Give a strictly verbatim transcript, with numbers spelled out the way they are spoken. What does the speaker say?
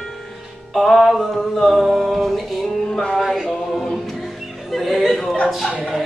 All alone in my own little chair.